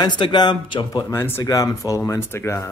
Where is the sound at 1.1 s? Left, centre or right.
Left.